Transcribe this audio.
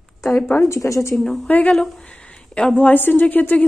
তারপর জিজ্ঞাসা চিহ্ন হয়ে গেল। আর ভয়েস চেঞ্জের ক্ষেত্রে।